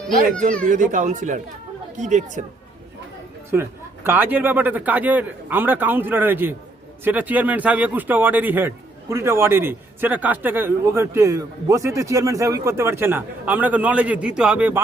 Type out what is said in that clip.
আপনি একজন বিরোধী কাউন্সিলর, কি দেখছেন? শুনে, কাজের ব্যাপারটা তো কাজের আমরা কাউন্সিলর হয়েছি, সেটা চেয়ারম্যান সাহেব 21টা ওয়ার্ডেরই হেড, 20টা ওয়ার্ডেরই, সেটা কাজটাকে ওকে বসে তো চেয়ারম্যান সাহেবই করতে পারছে না, আমরাকে নলেজে দিতে হবে।